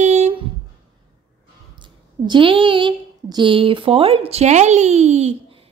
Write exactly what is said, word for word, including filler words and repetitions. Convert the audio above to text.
J. J for jelly.